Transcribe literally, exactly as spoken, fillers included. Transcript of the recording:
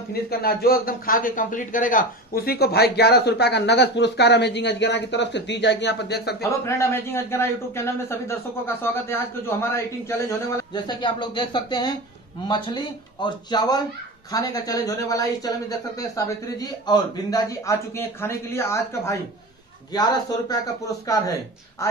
Finish करना, जो एकदम खा के कंप्लीट करेगा उसी को भाई ग्यारह सौ रुपया का नगद पुरस्कार अमेजिंग अजगरा की तरफ से दी जाएगी। यहाँ पर देख सकते हैं। Hello friend, amazing Ajgara YouTube channel में सभी दर्शकों का स्वागत है। आज का जो हमारा ईटिंग चैलेंज होने वाला, जैसे कि आप लोग देख सकते हैं, मछली और चावल खाने का चैलेंज होने वाला है। इस चैलेंज में देख सकते हैं सावित्री जी और बिंदा जी आ चुके हैं खाने के लिए। आज का भाई ग्यारह सौ रुपया का पुरस्कार है। आज।